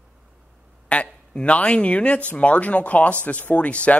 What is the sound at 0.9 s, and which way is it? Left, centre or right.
Speech, left.